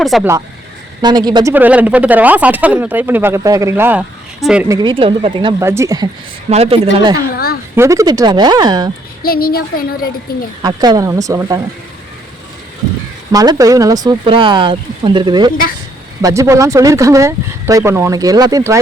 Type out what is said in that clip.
போட்டு சாப்பிடலாம். நான் இன்னைக்கு பஜ்ஜி போடுவேன், ரெண்டு போட்டு தரவா? சாப்பிட்டு ட்ரை பண்ணி பார்க்க கேட்குறீங்களா? சரி, இன்னைக்கு வீட்டில் வந்து பார்த்தீங்கன்னா பஜ்ஜி மழை பெஞ்சதுனால. எதுக்கு திட்டுறாங்க? இல்லை, நீங்கள் அப்போ இன்னொரு எடுத்தீங்க. அக்கா தானே, ஒன்றும் சொல்ல மாட்டாங்க. மழை பெய்யும் நல்லா சூப்பராக வந்திருக்குது. பஜ்ஜி போடலாம்னு சொல்லியிருக்காங்க. ட்ரை பண்ணுவோம். உனக்கு எல்லாத்தையும் ட்ரை.